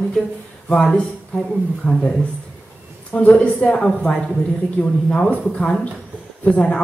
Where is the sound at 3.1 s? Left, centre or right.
Left.